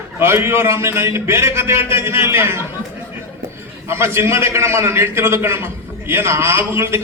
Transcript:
ಅಯ್ಯೋ ರಾಮನೇ, ನಾನು ಇನ್ನು ಬೇರೆ ಕತೆ ಹೇಳ್ತಾ ಇದ್ದೀನಿ ಅಲ್ಲಿ. ಅಮ್ಮ, ಸಿನಿಮಾದೇ ಕಣಮ್ಮ ನಾನು ಹೇಳ್ತಿರೋದು ಕಣಮ್ಮ. ಏನು ಆಗುಗಳದ್ದು.